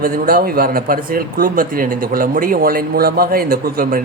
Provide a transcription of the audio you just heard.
இவ்வாறான பரிசுகள் குழுமத்தில் இணைந்து கொள்ள முடியும். ஆன்லைன் மூலமாக இந்த குழுக்கள் முறை.